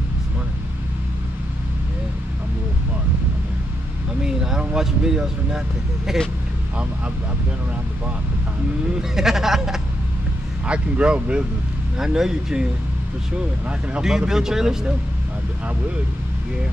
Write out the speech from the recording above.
Smart. Yeah. I'm a little smart. I mean, I don't watch your videos for nothing. I've been around the block a time or two. I can grow a business. I know you can, for sure. And I can help other Do you build trailers people grow still? I would. Yeah.